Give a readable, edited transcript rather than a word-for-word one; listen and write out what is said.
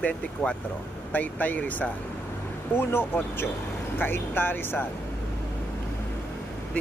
24, Taytay Rizal. 18, Cainta Rizal.